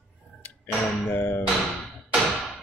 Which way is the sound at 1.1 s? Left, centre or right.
Left.